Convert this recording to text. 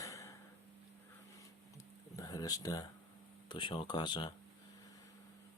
Resztę to się okaże.